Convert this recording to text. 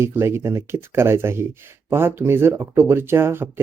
एक लाईक इथं नक्कीच करायचं आहे. पहा, तुम्ही जर ऑक्टोबरच्या हप्त्या.